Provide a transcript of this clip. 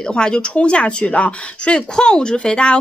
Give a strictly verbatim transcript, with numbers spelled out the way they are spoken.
的话就冲下去了啊。所以矿物质肥大家。